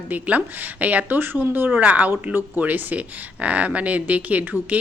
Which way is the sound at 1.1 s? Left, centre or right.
Right.